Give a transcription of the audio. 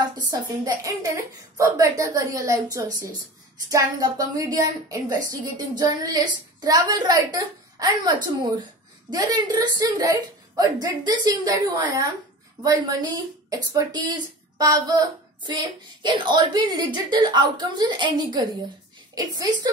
After surfing the internet for better career life choices. Standing up comedian, investigating journalist, travel writer, and much more. They're interesting, right? But did they seem that who I am? While money, expertise, power, fame can all be digital outcomes in any career. It fits the